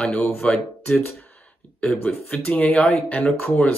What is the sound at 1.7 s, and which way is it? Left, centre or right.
Speech, left.